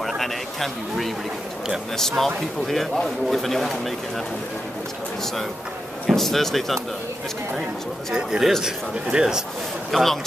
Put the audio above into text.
And it can be really, really good. Yeah. And there's smart people here. If anyone can make it happen, it will be these guys. So, yes, Thursday Thunder. That's a good name as well. It is. It is. Come along.